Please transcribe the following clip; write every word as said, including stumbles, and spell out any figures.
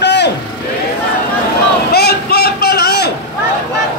不屈不撓。